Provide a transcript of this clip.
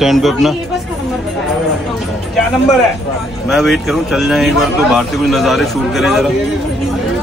Stand पे अपना। क्या नंबर है? मैं वेट करूं, चल जाएं एक बार तो बाहर से कुछ नज़ारे शूट करें जरा।